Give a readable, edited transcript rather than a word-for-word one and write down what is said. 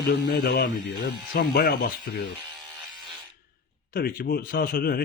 Dönmeye devam ediyor ve şu an bayağı bastırıyorum. Tabii ki bu sağa sola dönerek.